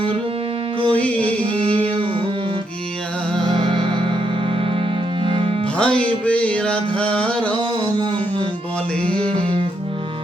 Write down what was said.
কইও গিয়া। ভাইবে রাধা রমন বলে।